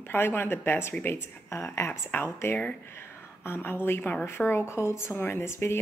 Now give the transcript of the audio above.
Probably one of the best rebates apps out there. I will leave my referral code somewhere in this video.